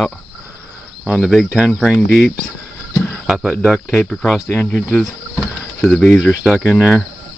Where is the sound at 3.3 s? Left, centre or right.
Centre.